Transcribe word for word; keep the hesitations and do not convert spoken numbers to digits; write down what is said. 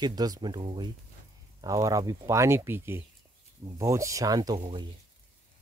के दस मिनट हो गई और अभी पानी पी के बहुत शांत हो गई है।